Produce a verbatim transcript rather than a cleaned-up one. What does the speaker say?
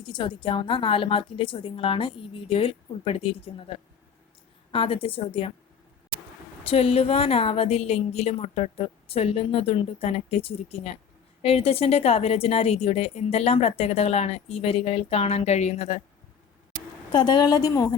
ചോദിക്കാവുന്ന നാല് മാർക്കിന്റെ ചോദ്യങ്ങളാണ് ഈ വീഡിയോയിൽ ഉൾപ്പെടുത്തിയിരിക്കുന്നത്. ആദ്യത്തെ ചോദ്യം: ചൊല്ലുവാനാവതില്ലെങ്കിലുമൊട്ടൊട്ടു ചൊല്ലുന്നതുണ്ടു കനക്കെ ചുരുക്കി ഞാൻ. എഴുത്തച്ഛന്റെ കാവ്യരചനാ രീതിയുടെ എന്തെല്ലാം പ്രത്യേകതകളാണ് ഈ വരികളിൽ കാണാൻ കഴിയുന്നത്? കഥകളതിമോഹന.